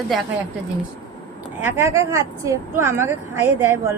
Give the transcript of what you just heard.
দেখাই একটা জিনিস, একা একা খাচ্ছে, একটু আমাকে খাইয়ে দেয় বলো।